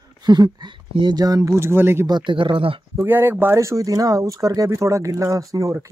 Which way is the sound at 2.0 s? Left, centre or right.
Right.